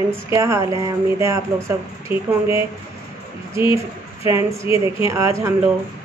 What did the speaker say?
Friends, क्या हाल है? उम्मीद है आप लोग सब ठीक होंगे। जी फ्रेंड्स, ये देखें आज हम लोग।